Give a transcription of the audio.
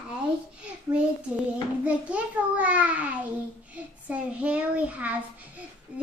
We're doing the giveaway. So here we have.